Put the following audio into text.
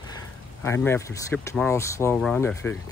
I may have to skip tomorrow's slow run if it